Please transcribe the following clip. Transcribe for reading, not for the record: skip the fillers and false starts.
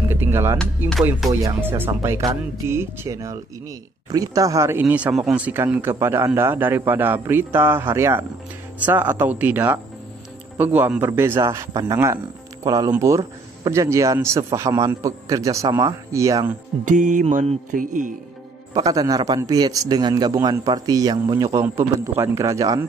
Ketinggalan info-info yang saya sampaikan di channel ini. Berita hari ini saya mau kongsikan kepada anda daripada Berita Harian. Sah atau tidak, peguam berbeza pandangan. Kuala Lumpur, perjanjian sefahaman pekerjasama yang dimenteri Pakatan Harapan PH dengan gabungan parti yang menyokong pembentukan kerajaan.